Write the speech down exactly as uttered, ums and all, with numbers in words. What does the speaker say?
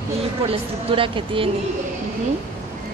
Y por la estructura que tiene. Uh-huh.